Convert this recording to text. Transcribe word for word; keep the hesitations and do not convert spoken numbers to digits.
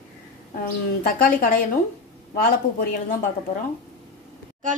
தக்காளி கடையலும் வாழைப்பூ பொரியலும் தான் பார்க்க போகிறோம். தக்காளி.